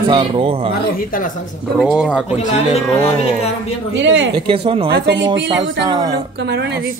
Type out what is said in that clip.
Salsa roja. Más rojita la salsa. Roja, con chile rojo. Mire, ve. Es que eso no es como salsa. A Felipín le gustan los camarones, dice.